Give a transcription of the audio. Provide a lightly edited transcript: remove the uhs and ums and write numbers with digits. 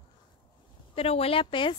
Pero huele a pez.